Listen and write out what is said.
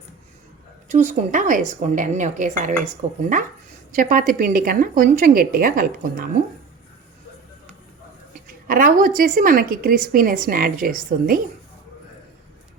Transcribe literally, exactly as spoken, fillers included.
చూసుకుంటా వేసుకోండి, అన్నీ ఒకేసారి వేసుకోకుండా. చపాతీ పిండి కన్నా కొంచెం గట్టిగా కలుపుకుందాము. రవ్వ వచ్చేసి మనకి క్రిస్పీనెస్ని యాడ్ చేస్తుంది.